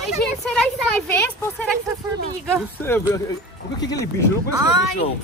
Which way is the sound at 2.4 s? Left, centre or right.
Centre.